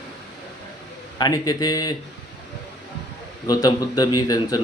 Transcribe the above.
आणि तेथे गौतम बुद्ध, मी त्यांचं.